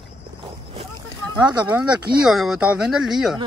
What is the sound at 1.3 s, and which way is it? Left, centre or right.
Speech, centre.